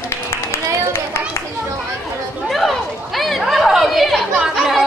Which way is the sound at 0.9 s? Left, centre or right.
Left.